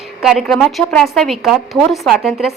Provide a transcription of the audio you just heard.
कार्यक्रमाच्या प्रास्ताविकात थोर स्वातंत्र्य.